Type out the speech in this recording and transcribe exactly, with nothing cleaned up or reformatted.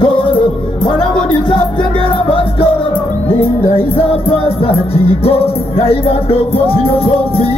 Mwanangu, ndichatengera bhasikoro, nindaisapasa chiko, ndaiva dofo, zvino.